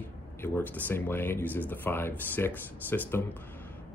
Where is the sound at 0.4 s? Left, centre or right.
Centre.